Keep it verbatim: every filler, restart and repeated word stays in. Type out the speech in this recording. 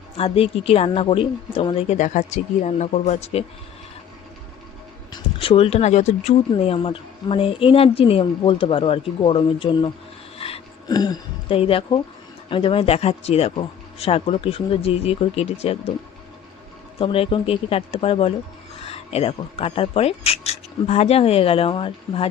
আর দিয়ে কী কী রান্না করি তোমাদেরকে দেখাচ্ছি, কী রান্না করবো আজকে। শরীরটা না যত জুত নেই আমার, মানে এনার্জি নেই বলতে পারো আর কি গরমের জন্য। তাই দেখো আমি তোমায় দেখাচ্ছি, দেখো শাকগুলো কি সুন্দর ঝিরি ঝিরি করে কেটেছি একদম। তোমরা এখন কে কী কাটতে পারো বলো। এ দেখো কাটার পরে ভাজা হয়ে গেল আমার ভাজা।